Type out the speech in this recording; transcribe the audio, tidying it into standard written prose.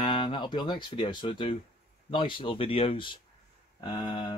And that'll be on the next video. So I do nice little videos.